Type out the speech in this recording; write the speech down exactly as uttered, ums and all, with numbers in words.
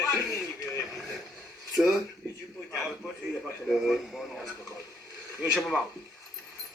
Co? Już się pomału.